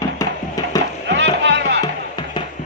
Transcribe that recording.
लड़ो पहलवान।